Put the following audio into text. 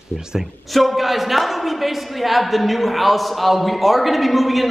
Interesting. So guys, now that we basically have the new house, we are going to be moving in